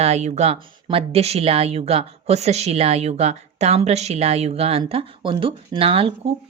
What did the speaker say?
ಯುಗ, ಮಧ್ಯಶಿಲಾಯುಗ, ಹೊಸ ಶಿಲಾಯುಗ, ತಾಮ್ರಶಿಲಾಯುಗ ಅಂತ ಒಂದು ನಾಲ್ಕು.